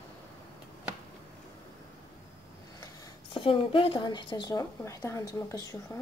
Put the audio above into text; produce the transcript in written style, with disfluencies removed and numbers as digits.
صافي من بعد غنحتاجو وحده، هانتوما كتشوفوها.